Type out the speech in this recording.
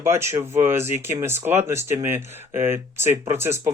Бачив, з якими складностями цей процес.